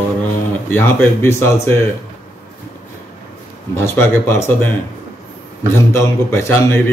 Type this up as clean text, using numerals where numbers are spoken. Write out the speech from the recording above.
और यहाँ पे 20 साल से भाजपा के पार्षद हैं, जनता उनको पहचान नहीं रही।